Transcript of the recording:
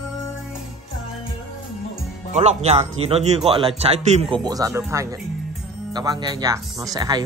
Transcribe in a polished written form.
Có lọc nhạc thì nó như gọi là trái tim của bộ dàn âm thanh ấy. Các bác nghe nhạc nó sẽ hay.